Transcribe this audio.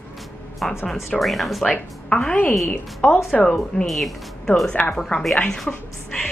On someone's story, and I was like, I also need those Abercrombie items.